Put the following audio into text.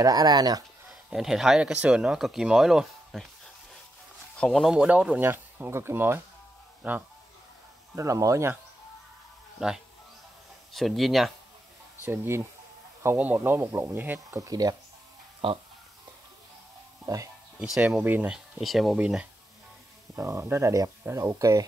Rã ra nè, em thể thấy là cái sườn nó cực kỳ mới luôn này. Không có nó mũi đốt luôn nha, cực kỳ mới. Đó, rất là mới nha. Đây, sườn zin nha, sườn zin, không có một nốt một lụng gì hết, cực kỳ đẹp. Đó. Đây, IC Mobile này, IC Mobile này. Đó, rất là đẹp, rất là ok.